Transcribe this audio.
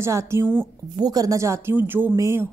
चाहती हूँ, वो करना चाहती हूँ जो मैं।